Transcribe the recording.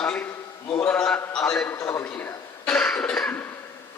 স্বামীর মোহরানা আদায় করতে হবে কিনা?